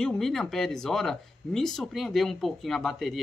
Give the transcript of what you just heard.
mAh, me surpreendeu um pouquinho a bateria.